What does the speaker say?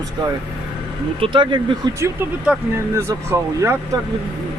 Пускає. Ну то так якби хотів, то би так не запхав. Як так?